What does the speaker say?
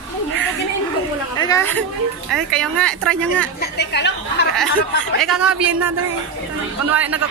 Ay, kayo nga, try nyo nga. Teka lang, harap-harap ako. Eh, nga, bien na eh. Kunwari.